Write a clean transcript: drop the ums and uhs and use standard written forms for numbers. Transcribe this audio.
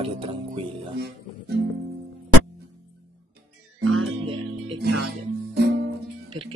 Tranquilla. Arde e cade, perché.